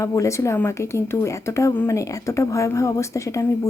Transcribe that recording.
বলেছিল আমাকে, কিন্তু এতটা মানে এতটা ভয়াবহ অবস্থা সেটা আমি।